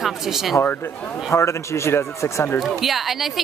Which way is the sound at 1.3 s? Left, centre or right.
Left.